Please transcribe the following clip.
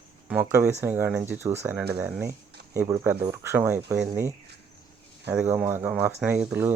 మొక్క వేసిన కాడి నుంచి చూశానండి దాన్ని. ఇప్పుడు పెద్ద వృక్షం అయిపోయింది. అదిగో మా స్నేహితులు.